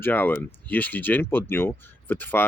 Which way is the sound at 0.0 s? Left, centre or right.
Centre.